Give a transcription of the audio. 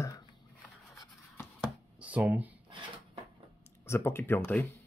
Są z epoki piątej.